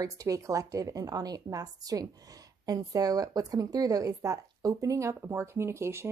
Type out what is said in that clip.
To a collective and on a mass stream. And so what's coming through though is that opening up more communication.